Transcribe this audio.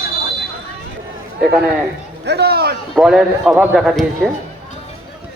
এখানে বলের অভাব দেখা দিয়েছে।